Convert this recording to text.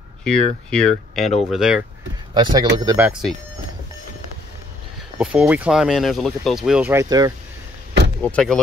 Here, here, and over there. Let's take a look at the back seat. Before we climb in, there's a look at those wheels right there. We'll take a look.